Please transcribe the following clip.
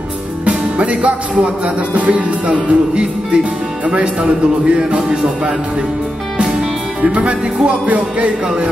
Meni 2 vuotta ja tästä biisistä oli tullut hitti ja meistä oli tullut hieno iso bändi. Niin me mentiin Kuopion keikalle.